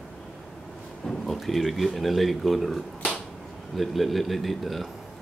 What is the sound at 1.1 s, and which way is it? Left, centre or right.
Speech, centre.